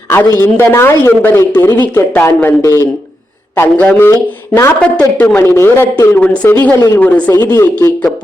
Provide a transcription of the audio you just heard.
அது இந்த நாள் என்பதை தெரிவிக்கத்தான் வந்தேன். தங்கமே, 48 மணி நேரத்தில் உன் செவிகளில் ஒரு செய்தியை கேட்கப்.